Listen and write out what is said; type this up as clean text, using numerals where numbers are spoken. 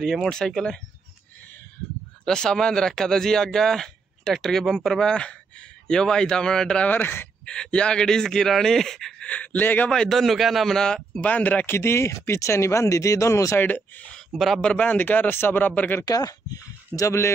ये मोटरसाइकिल है, रस्सा बांध रखा था जी आगे ट्रैक्टर के बम्पर पे। यो भाई था हमारा ड्राइवर, या गड़ी इसकी रानी लेगा भाई। दोनों का नाम ना बांध रखी थी, पीछे नहीं बांधी थी, दोनों साइड बराबर बांध कर रस्सा बराबर करके जब ले।